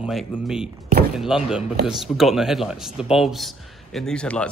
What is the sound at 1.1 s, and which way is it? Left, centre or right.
A man's voice, centre.